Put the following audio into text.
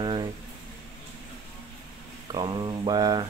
2 cộng 3.